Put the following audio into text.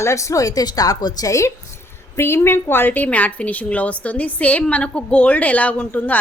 కలర్స్లో అయితే స్టాక్ వచ్చాయి. Premium quality matte ఫినిషింగ్లో వస్తుంది. సేమ్ మనకు గోల్డ్ ఎలాగుంటుందో.